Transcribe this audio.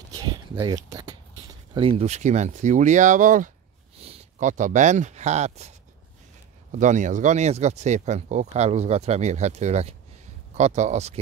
De jöttek. Lindus kiment Júliával, Kata Ben, hát a Dani az ganézgat szépen, pókhálózgat remélhetőleg. Kata az.